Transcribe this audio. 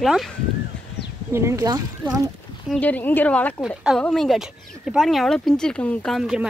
இங்கே நின்றுக்கலாம் வாங்க. இங்கே ஒரு வழக்கூடு. ஓ my God, இங்கே பாருங்க எவ்வளோ பிஞ்சு இருக்கு உங்களுக்கு காமிக்கிற மாதிரி.